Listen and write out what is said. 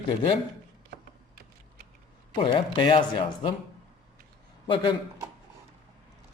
Dedim. Buraya beyaz yazdım. Bakın.